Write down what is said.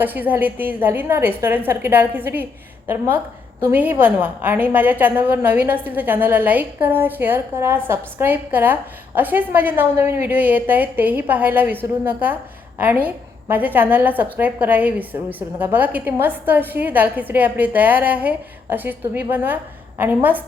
कशी झाली ती झाली ना रेस्टॉरंटसारखी डाळ खिचडी. तर मग तुम्हीही बनवा आणि माझ्या चॅनलवर नवीन असतील तर चॅनलला लाईक करा, शेअर करा, सबस्क्राईब करा. असेच माझे नवनवीन व्हिडिओ येत आहेत, तेही पाहायला विसरू नका आणि माझ्या चॅनलला सबस्क्राईब करायलाही विसरू नका. बघा किती मस्त अशी डाळ खिचडी आपली तयार आहे. अशीच तुम्ही बनवा आणि मस्त.